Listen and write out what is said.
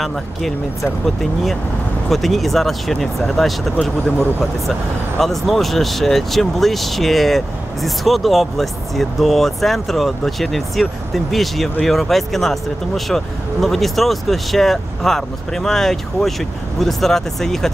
Кельменцях, Хотині і зараз в Чернівцях. Далі також будемо рухатися. Але знову ж, чим ближче зі сходу області до центру, до Чернівців, тим більш європейський настрій, тому що в Новодністровську ще гарно сприймають, хочуть, будуть старатися їхати.